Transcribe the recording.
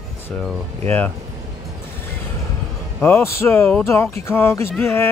So, yeah. Also, Donkey Kong is back.